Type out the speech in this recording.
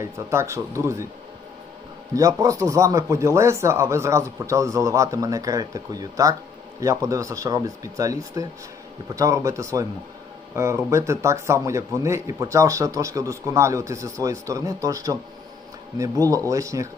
Так що, друзі, я просто з вами поділився, а ви зразу почали заливати мене критикою, так? Я подивився, що роблять спеціалісти, і почав робити своєму. Робити так само, як вони, і почав ще трошки вдосконалюватися зі своєї сторони, то що не було лишніх.